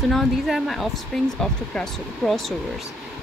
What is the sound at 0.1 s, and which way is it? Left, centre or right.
Speech, centre.